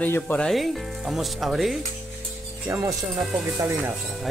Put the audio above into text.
Por ahí, vamos a abrir y vamos a hacer una poquita linaza.